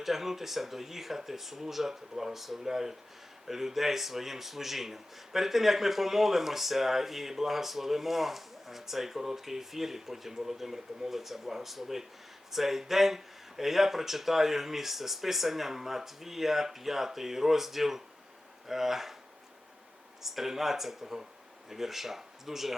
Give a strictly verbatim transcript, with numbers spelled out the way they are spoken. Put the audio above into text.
Дотягнутися, доїхати, служать, благословляють людей своїм служінням. Перед тим, як ми помолимося і благословимо е, цей короткий ефір, і потім Володимир помолиться, благословить цей день, е, я прочитаю місце з Писання Матвія, п'ятий розділ е, з тринадцятого вірша. Дуже